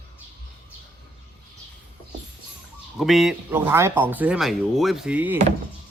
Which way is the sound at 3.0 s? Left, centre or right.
Centre.